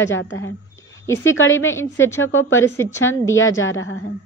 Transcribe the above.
जाता है। इसी कड़ी में इन शिक्षकों को प्रशिक्षण दिया जा रहा है।